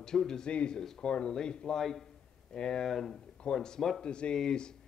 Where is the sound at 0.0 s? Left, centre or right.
Centre.